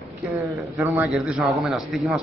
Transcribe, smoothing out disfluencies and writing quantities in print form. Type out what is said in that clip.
Και θέλουμε να κερδίσουμε ακόμη ένα στοίχημα.